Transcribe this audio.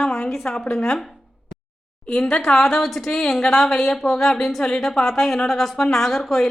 வாங்கி சாப்பிடுங்க. இந்த காதை வச்சுட்டு எங்கடா வெளியே போக அப்படின்னு சொல்லிட்டு பார்த்தா என்னோடய ஹஸ்பண்ட் நாகர்கோயில்.